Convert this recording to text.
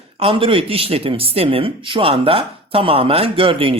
Android işletim sistemim şu anda tamamen gördüğünüz